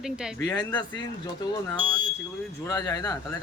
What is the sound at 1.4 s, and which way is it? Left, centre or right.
Speech, centre.